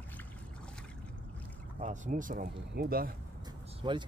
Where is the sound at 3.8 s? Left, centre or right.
Centre.